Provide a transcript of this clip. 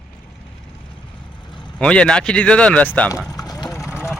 હું જે નાખી દીધો હતો ને રસ્તામાં.